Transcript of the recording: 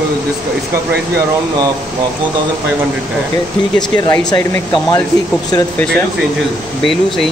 इसका प्राइस भी अराउंड 4500 का है। ओके, ठीक है। इसके राइट साइड में कमाल की खूबसूरत फिश है, बेलूस एंजल। बेलूस।